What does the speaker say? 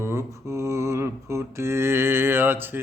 ফুল ফুটে আছে।